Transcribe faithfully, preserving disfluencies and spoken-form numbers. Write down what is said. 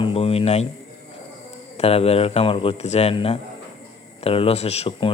ভূমি নাই, তারা ভেড়ার খামার করতে যায় না, তারা লসের।